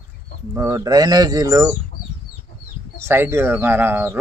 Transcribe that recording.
డ్రైనేజీలు, సైడ్ మన.